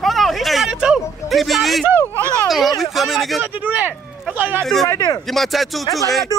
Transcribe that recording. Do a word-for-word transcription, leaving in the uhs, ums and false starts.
Hold on, he shot it too. He shot it too. Hold on, yeah. We coming, nigga. To do that. That's all you gotta do right there. Get my tattoo too, man.